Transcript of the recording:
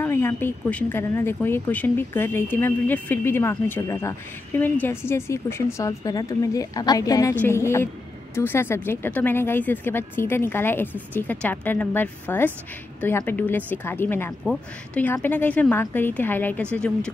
मैं यहाँ पे एक क्वेश्चन करा ना, देखो ये क्वेश्चन भी कर रही थी मैं, मुझे फिर भी दिमाग में चल रहा था। फिर मैंने जैसे जैसे ये क्वेश्चन सॉल्व करा तो मुझे अब आइडिया करना चाहिए दूसरा सब्जेक्ट। तो मैंने गाइस इसके बाद सीधा निकाला है SST का चैप्टर नंबर 1। तो यहाँ पे do list दिखा दी मैंने आपको। तो यहाँ पे ना गाइस मैं मार्क करी थी हाईलाइटर से जो मुझे।